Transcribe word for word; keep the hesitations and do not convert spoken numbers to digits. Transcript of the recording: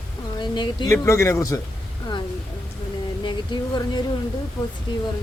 Negative lip ലോക്കിനെ കുറിച്ച്. ആ, പിന്നെ നെഗറ്റീവ് പറഞ്ഞവരും ഉണ്ട്, പോസിറ്റീവ്.